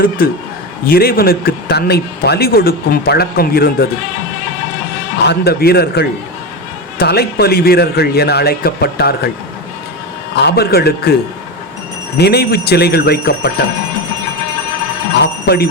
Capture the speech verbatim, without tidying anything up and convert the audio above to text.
மறுத்து இறைவனுக்கு தன்னை பலி கொடுக்கும் பழக்கம் இருந்தது. அந்த வீரர்கள் தலைப்பலி வீரர்கள் என அழைக்கப்பட்டார்கள். அவர்களுக்கு நினைவுச் சிலைகள் வைக்கப்பட்டன. அப்படி.